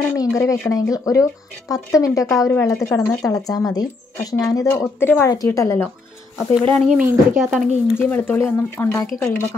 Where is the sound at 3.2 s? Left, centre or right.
Left.